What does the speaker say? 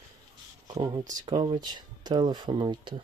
Кого цікавить, телефонуйте.